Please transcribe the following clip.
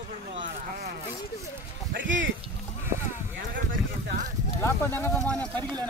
లాక్కొని. పరిగిలే.